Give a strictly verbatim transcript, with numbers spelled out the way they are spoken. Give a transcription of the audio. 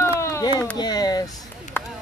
Yes, yes.